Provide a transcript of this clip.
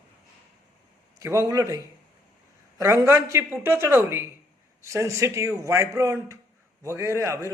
किंवा उलटही, रंगांची पुटं चढवली, sensitive, vibrant वगैरे.